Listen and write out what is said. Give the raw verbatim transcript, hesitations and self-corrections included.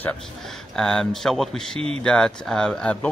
Um, so what we see that uh, uh,